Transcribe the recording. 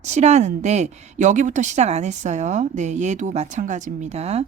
칠하는데 여기부터 시작 안 했어요. 네, 얘도 마찬가지입니다.